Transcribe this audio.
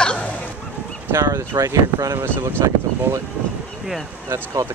Tower that's right here in front of us, it looks like it's a bullet. Yeah. That's called the